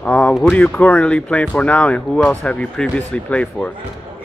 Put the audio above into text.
Who do you currently play for now, and who else have you previously played for?